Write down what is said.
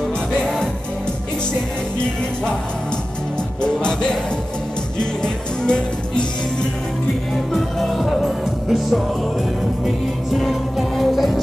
Maar weg, ik zeg je het hart. Maar weg, je hebt me iedere keer beloofd. We zouden niet.